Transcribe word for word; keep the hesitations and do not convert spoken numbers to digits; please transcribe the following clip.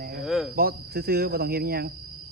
เออ บ่ซื่อๆบ่ต้องเฮ็ดอิหยัง.